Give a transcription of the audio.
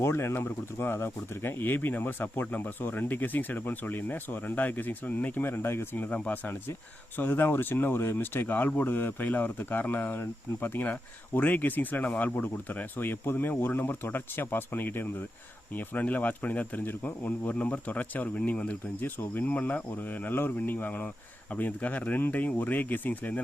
போர்டில் என்ன நம்பர் கொடுத்துருக்கோம் அதான் கொடுத்துருக்கேன். AB number support number. So ரெண்டு கெஸிங்ஸ் எடுப்பேன்னு சொல்லியிருந்தேன். ஸோ ரெண்டாவது கெஸிங்ஸில் இன்றைக்குமே ரெண்டாவது கெஸிங்கில் தான் பாஸ் ஆனிச்சு. ஸோ அதுதான் ஒரு சின்ன ஒரு mistake. All board fail ஆகிறதுக்கு காரணம் பார்த்தீங்கன்னா ஒரே கெஸிங்ஸில் நம்ம ஆல் போர்டு கொடுத்துட்றேன். ஸோ எப்போதுமே ஒரு நம்பர் தொடர்ச்சியாக பாஸ் பண்ணிக்கிட்டே இருந்தது. நீங்கள் ஃப்ரெண்டில் வாட்ச் பண்ணி தான் தெரிஞ்சிருக்கும். ஒரு நம்பர் தொடர்ச்சியாக ஒரு வின்னிங் வந்துகிட்டு இருந்துச்சு. ஸோ வின் பண்ணால் ஒரு நல்ல ஒரு வின்னிங் வாங்கணும் அப்படிங்கிறதுக்காக ரெண்டையும் ஒரே கெஸிங்ஸ்லேருந்து.